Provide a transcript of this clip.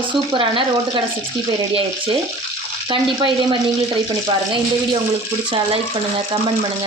சூப்பரான ரோட்டு கடை 65 ரெடி ஆயிடுச்சு. கண்டிப்பாக இதே மாதிரி நீங்களும் ட்ரை பண்ணி பாருங்கள். இந்த வீடியோ உங்களுக்கு பிடிச்சா லைக் பண்ணுங்கள், கமெண்ட் பண்ணுங்கள்.